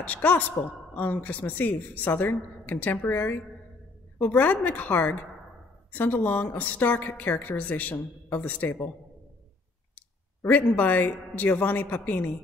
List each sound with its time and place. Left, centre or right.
0.0 s a woman's voice: centre
10.4 s a woman's voice: left